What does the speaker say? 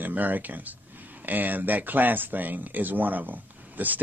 Americans, and that class thing is one of them. The